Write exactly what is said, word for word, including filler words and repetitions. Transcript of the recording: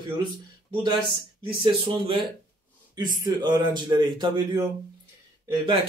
Yapıyoruz. Bu ders lise son ve üstü öğrencilere hitap ediyor. Ee, belki